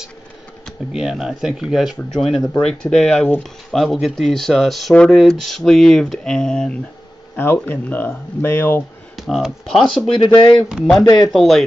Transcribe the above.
Again, I thank you guys for joining the break today. I will get these sorted, sleeved, and out in the mail, possibly today, Monday at the latest.